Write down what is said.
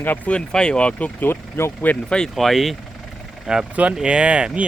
ครับฟืนไฟออกทุกจุด ยกเว้นไฟถอย ครับส่วนแอร์มี